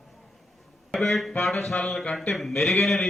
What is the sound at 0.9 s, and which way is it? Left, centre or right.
A man's voice, centre.